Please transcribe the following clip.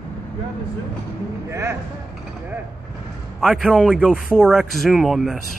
You have a zoom? Yeah. Yeah. I can only go 4x zoom on this.